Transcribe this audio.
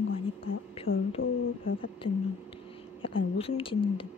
거 아닐까요? 별도 별 같은 눈, 약간 웃음 짓는 듯.